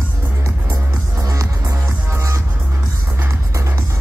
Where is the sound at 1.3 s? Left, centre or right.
Right.